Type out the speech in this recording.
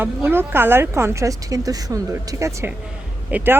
সবগুলো colour contrast কিন্তু সুন্দর, ঠিক আছে? এটা।